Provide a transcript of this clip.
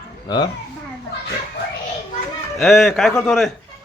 हा? ए, काय करतो रे?